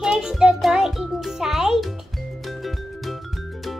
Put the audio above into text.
Here's the toy inside.